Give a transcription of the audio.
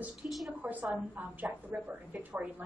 Was teaching a course on Jack the Ripper in Victorian